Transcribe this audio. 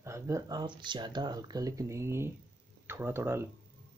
अगर आप ज़्यादा अल्कोहलिक नहीं है, थोड़ा थोड़ा।